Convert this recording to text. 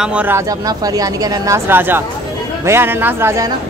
और राजा अपना फल यानी कि अनानास राजा। भैया अनानास राजा है ना?